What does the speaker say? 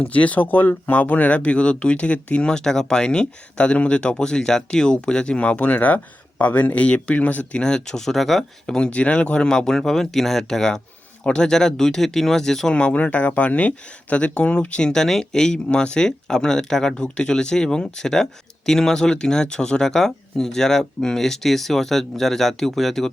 যে সকল মা বোনেরা বিগত 2 থেকে 3 মাস টাকা পায়নি, তাদের মধ্যে তপশিল জাতি ও উপজাতি মা বোনেরা পাবেন এই এপ্রিল মাসে 3600 টাকা এবং জেনারেল ঘরের মা বোনেরা পাবেন 3000 টাকা। অর্থাৎ যারা 2 থেকে 3 মাস যে সকল মা বোনেরা টাকা পাননি, তাদের কোনোরূপ চিন্তা নেই, এই মাসে আপনাদের টাকা ঢুকতে চলেছে এবং সেটা 3 মাস হলে 3600 টাকা। যারা এসটি, এসসি, অর্থাৎ যারা জাতি উপজাতিগত।